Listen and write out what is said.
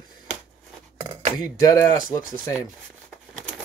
He dead ass looks the same.